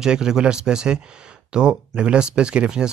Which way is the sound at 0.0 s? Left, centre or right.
Centre.